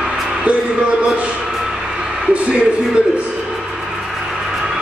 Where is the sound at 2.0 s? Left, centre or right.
Right.